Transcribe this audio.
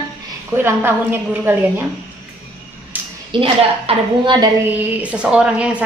Kue ulang tahunnya guru kalian ya. Ini ada bunga dari seseorang yang.